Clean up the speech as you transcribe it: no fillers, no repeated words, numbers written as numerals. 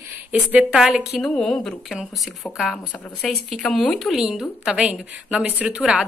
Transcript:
Esse detalhe aqui no ombro, que eu não consigo focar, mostrar pra vocês, fica muito lindo, tá vendo? Dá uma estruturada.